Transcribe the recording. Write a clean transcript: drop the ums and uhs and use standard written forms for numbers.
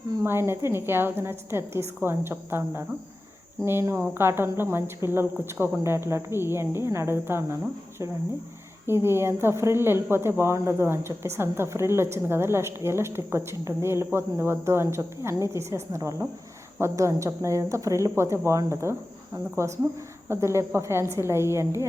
మా ఆయన అయితే నీకు యావది నచ్చితే అది తీసుకో అని చెప్తా ఉన్నారు. నేను కాటన్లో మంచి పిల్లలు కుచ్చుకోకుండా అట్లాంటివి ఇవ్వండి అని అడుగుతా ఉన్నాను. చూడండి, ఇది ఎంత ఫ్రిల్ వెళ్ళిపోతే బాగుండదు అని చెప్పేసి, అంత ఫ్రిల్ వచ్చింది కదా, ఎలాస్టిక్ వచ్చి ఉంటుంది, వెళ్ళిపోతుంది వద్దు అని చెప్పి అన్నీ తీసేస్తున్నారు వాళ్ళు. వద్దు అని చెప్పిన ఇదంతా ఫ్రిల్ పోతే బాగుండదు, అందుకోసం వద్దు లేప ఫ్యాన్సీలు అయ్యండి.